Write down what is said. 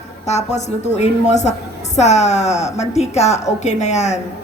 Tapos lutuin mo sa mantika, okay na yan.